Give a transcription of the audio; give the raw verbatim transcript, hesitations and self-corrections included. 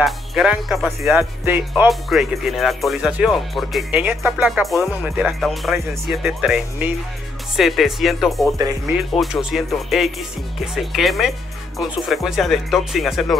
La gran capacidad de upgrade que tiene, de actualización, porque en esta placa podemos meter hasta un Ryzen siete tres mil setecientos o tres mil ochocientos X sin que se queme, con sus frecuencias de stock, sin hacerlo.